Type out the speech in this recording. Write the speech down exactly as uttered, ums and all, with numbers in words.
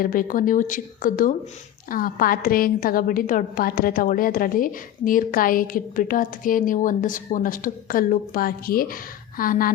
ಇರಬೇಕು. ನೀವು ಚಿಕ್ಕದು ಪಾತ್ರೆ ಏನು ತಗೋಬೇಡಿ, ದೊಡ್ಡ ಪಾತ್ರೆ ತಗೊಳ್ಳಿ. ಅದರಲ್ಲಿ ನೀರು ಕಾಯೋಕೆ ಇಟ್ಬಿಟ್ಟು ಅದಕ್ಕೆ ನೀವು ಒಂದು ಸ್ಪೂನಷ್ಟು ಕಲ್ಲುಪ್ಪು ಹಾಕಿ. ನಾನು.